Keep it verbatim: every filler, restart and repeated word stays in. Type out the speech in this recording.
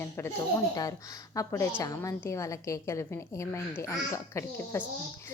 పెడుతూ ఉంటారు. అప్పుడే చామంతి వాళ్ళ కేకలు విని ఏమైంది అంటూ అక్కడికి వస్తుంది.